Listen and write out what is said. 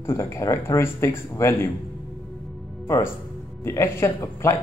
to the characteristics value. First, the action applied